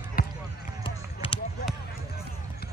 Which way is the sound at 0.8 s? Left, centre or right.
Centre.